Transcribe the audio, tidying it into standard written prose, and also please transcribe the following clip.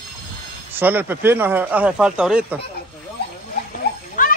Solo el pepino hace falta ahorita.